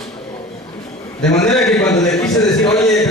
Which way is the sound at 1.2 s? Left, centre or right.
Centre.